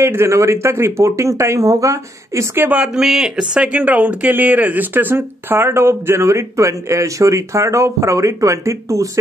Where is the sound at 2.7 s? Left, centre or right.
Centre.